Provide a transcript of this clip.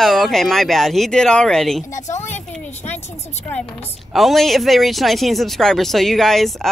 Oh, okay, my bad. He did already. And that's only if they reach 19 subscribers. Only if they reach 19 subscribers. So you guys,